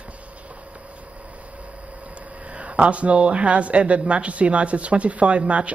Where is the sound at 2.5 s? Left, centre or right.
Right.